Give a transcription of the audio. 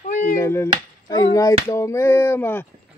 Le, le, le. Ai ngaitlawm em a.